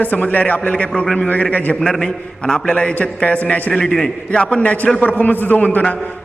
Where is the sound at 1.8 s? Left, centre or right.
Centre.